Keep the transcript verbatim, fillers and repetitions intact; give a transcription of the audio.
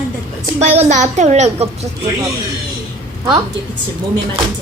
오빠 이거 나한테 원래 이거 없었어. 어? 빛을 몸에 맞은.